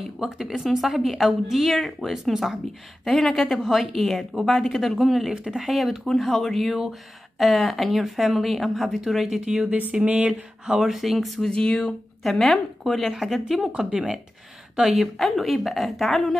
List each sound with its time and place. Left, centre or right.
0.2 s speech: centre
3.1 s speech: centre
5.7 s speech: centre
9.4 s speech: centre
10.9 s speech: centre
11.5 s speech: centre
12.2 s speech: centre
13.7 s speech: right
14.8 s speech: centre